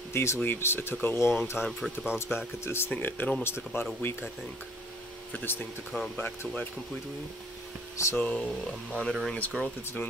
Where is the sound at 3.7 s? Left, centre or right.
Left.